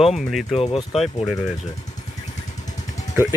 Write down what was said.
মৃত অবস্থায় পড়ে রয়েছে। তো।